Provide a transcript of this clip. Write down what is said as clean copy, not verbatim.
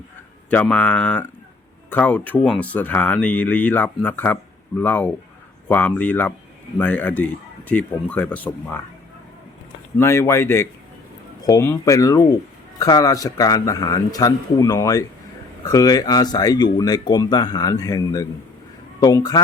จะมา เข้าช่วงสถานีลี้ลับนะครับ เล่าความลี้ลับในอดีตที่ผมเคยประสบมา ในวัยเด็ก ผมเป็นลูกข้าราชการทหารชั้นผู้น้อย เคยอาศัยอยู่ในกรมทหารแห่งหนึ่ง ตรงข้าม